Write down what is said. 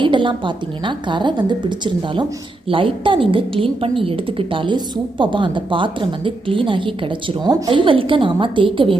சைடெல்லாம் பார்த்தீங்கன்னா கரை வந்து பிடிச்சிருந்தாலும் லைட்டாக நீங்கள் க்ளீன் பண்ணி எடுத்துக்கிட்டாலே சூப்பராக அந்த பாத்திரம் வந்து க்ளீனாகி கிடச்சிரும். கை வலிக்க நாம தேய்க்க.